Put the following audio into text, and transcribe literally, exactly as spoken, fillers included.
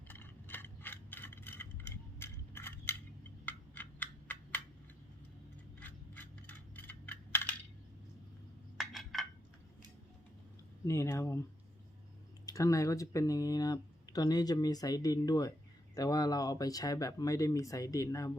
นี่นะครับผม ข้างในก็จะเป็นอย่างนี้นะครับ ตัวนี้จะมีสายดินด้วย แต่ว่าเราเอาไปใช้แบบไม่ได้มีสายดินนะครับ